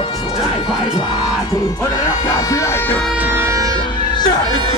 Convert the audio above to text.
Life I party. On the rock like me.